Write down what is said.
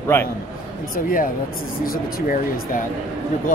Right. And so, yeah, these are the two areas that your glove.